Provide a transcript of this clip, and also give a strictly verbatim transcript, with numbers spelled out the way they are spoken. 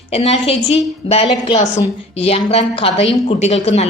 എന്നാൽ ഹെജി ബാലറ്റ് ക്ലാസും യങ്റാൻ കഥയും കുട്ടികൾക്ക് നല്ല.